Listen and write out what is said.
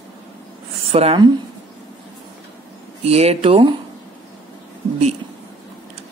From A to B.